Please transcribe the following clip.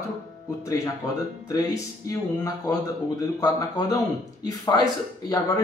O 3 na corda 3 e o 1 na corda, o dedo 4 na corda 1. E agora